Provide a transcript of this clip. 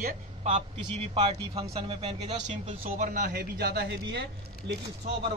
है। आप किसी भी पार्टी फंक्शन में पहन के जाओ, सिंपल सोबर, ना हैवी, ज्यादा हैवी है, लेकिन सोबर।